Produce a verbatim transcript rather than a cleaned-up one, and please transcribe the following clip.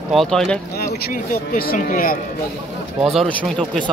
Olti oylik. Ha, uch ming to'qqiz yuz so'm qilyapti bozor. Bozor uch ming to'qqiz yuz.